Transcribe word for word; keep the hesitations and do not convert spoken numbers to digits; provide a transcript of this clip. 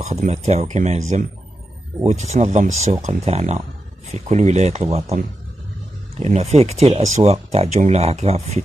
الخدمة تاعو كما يلزم، وتتنظم السوق نتاعنا في كل ولايات الوطن، لأن فيه كتير أسواق تاع جملة هكذا في.